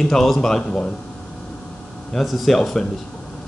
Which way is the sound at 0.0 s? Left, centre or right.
Centre.